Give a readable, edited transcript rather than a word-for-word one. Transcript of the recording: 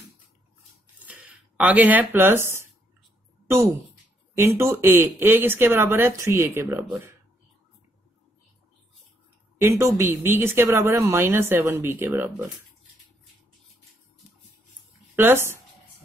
आगे है plus 2 into ए, ए किसके बराबर है? 3a के बराबर, into B, B किसके बराबर है? -7b के बराबर, प्लस।